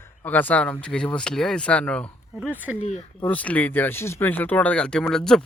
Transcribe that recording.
बघा सानू आमची कशी बसली आहे सानू. रुसली. रुसली. तिला शिस पेन्सिल तोंडात घालते, म्हणलं जप.